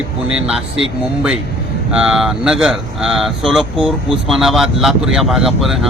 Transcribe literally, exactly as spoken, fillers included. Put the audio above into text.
पुणे, नाशिक, मुंबई, अ, नगर, अ, सोलापूर, उस्मानाबाद, लातूर या भागापर्यंत.